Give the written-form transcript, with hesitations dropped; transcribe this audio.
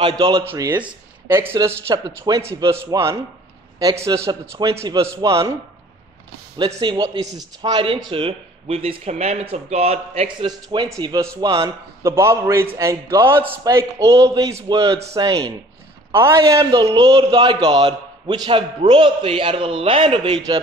Idolatry is. Exodus chapter 20, verse 1. Exodus chapter 20, verse 1. Let's see what this is tied into with these commandments of God. Exodus 20, verse 1. The Bible reads, "And God spake all these words, saying, I am the Lord thy God, which have brought thee out of the land of Egypt,